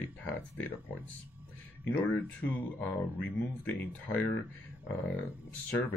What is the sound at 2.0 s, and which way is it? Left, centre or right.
Speech, left.